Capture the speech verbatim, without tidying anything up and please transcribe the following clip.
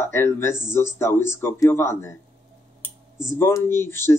Elmes zostały skopiowane. Zwolnij wszystko.